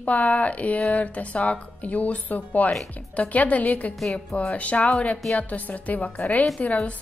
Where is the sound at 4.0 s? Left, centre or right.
Centre.